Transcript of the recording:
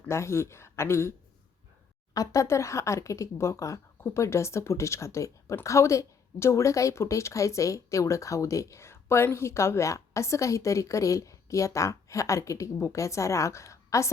नाही. आणि आता तर हा आर्किटेक्ट बोका खूपच जास्त फुटेज खातोय, पण खाऊ दे, जेवढं काही फुटेज खायचं आहे तेवढं खाऊ दे. पण ही काव्या असं काहीतरी करेल की आता ह्या आर्किटेक्ट बोक्याचा राग असा.